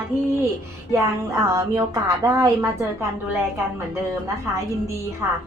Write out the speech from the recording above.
ที่ยังมีโอกาสได้มาเจอกันดูแลกันเหมือนเดิมนะคะ ยินดีค่ะ